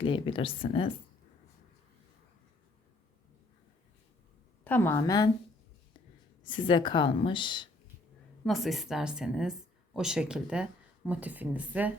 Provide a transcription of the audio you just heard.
Ekleyebilirsiniz. Tamamen size kalmış. Nasıl isterseniz o şekilde motifinizi.